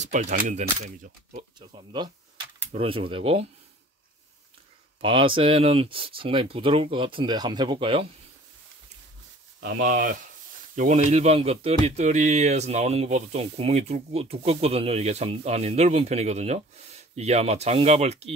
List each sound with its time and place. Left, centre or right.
0.0 s speech: right
5.0 s speech: right
9.6 s speech: right